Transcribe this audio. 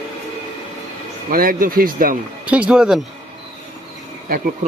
মানে একদম ফিক্স দাম। ফিক্সড বলে দেন। 1 লক্ষ।